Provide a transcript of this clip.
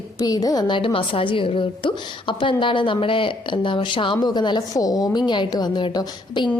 ചെയ്ത് നന്നായിട്ട് മസാജ് ചെയ്ത് കൊടുത്തു. അപ്പോൾ എന്താണ് നമ്മുടെ ഷാമ്പു ഒക്കെ നല്ല ഫോമിങ് ആയിട്ട് വന്നു കേട്ടോ. അപ്പോൾ.